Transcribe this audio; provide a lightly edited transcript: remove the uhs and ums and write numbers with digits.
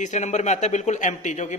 तीसरे नंबर में आता है बिल्कुल एम्प्टी, जो कि।